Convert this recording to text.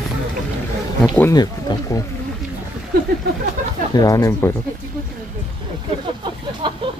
아, 꽃 예쁘다, 꽃. 이 안에 보여.